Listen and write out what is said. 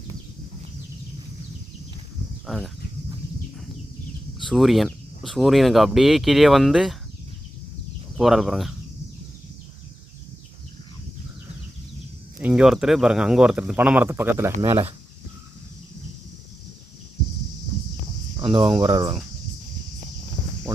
பாருங்க, சூரியனுக்கு அப்படியே கீழே வந்து போகிறாரு பாருங்க. இங்கே ஒருத்தர் பாருங்க, அங்கே ஒருத்தர், பனை மரத்து பக்கத்தில் மேலே அந்த வாங்க போகிறாரு பாருங்க.